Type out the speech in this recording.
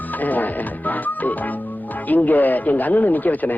இங்க எங்க அண்ணனை நிக்க வச்சனே.